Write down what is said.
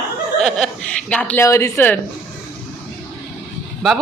घातल्यावर दिसन. बाबू.